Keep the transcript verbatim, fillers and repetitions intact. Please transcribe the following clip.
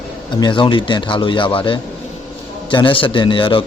အမြင့်ဆုံးထိတင်ထားလို့ရပါတယ်ကျန်တဲ့ setting တွေကတော့